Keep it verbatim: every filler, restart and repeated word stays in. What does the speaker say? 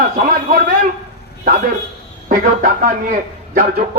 সমাজ গড়বেন, তাদের থেকেও টাকা নিয়ে যার যোগ্য।